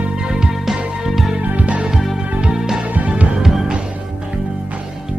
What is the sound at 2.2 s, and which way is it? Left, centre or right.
Music, right.